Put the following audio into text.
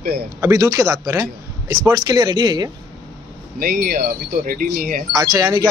पे है। अभी दूध के दांत पर है। स्पोर्ट्स के लिए रेडी है ये? नहीं, अभी तो रेडी नहीं है। अच्छा, यानी कि।